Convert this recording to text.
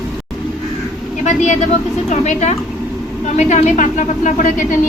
এবার দিয়ে দেবো কিছু টমেটো। টমেটো আমি পাতলা পাতলা করে কেটে নিয়ে।